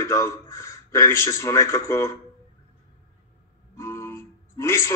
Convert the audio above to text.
Da li previše smo nekako, nismo.